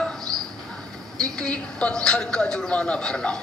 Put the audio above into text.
एक एक पत्थर का जुर्माना भरना।